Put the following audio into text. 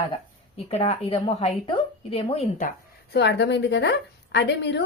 ఇక్కడ ఇదేమో హైట్, ఇదేమో ఇంత. సో అర్థమైంది కదా. అదే మీరు.